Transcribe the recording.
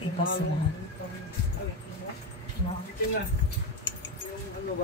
Iba sa lahat.